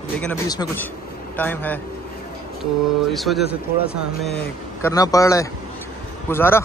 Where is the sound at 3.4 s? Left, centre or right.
Left.